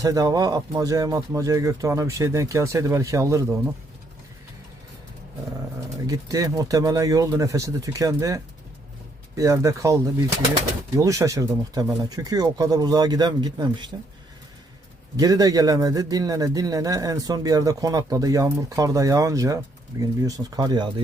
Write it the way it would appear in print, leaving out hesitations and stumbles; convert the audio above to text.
Hava atmacaya matmacaya Gökdoğan'a bir şey denk gelseydi belki alırdı onu. Gitti. Muhtemelen yoruldu. Nefesi de tükendi. Bir yerde kaldı bir iki gün. Yolu şaşırdı muhtemelen. Çünkü o kadar uzağa gitmemişti. Geri de gelemedi. Dinlene dinlene en son bir yerde konakladı. Yağmur kar da yağınca, bugün biliyorsunuz kar yağdı.